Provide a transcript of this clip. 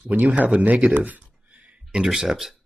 When you have a negative intercept,